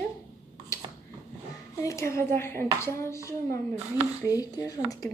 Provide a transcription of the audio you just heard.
En ik ga vandaag een challenge doen met mijn vier bekers, want ik heb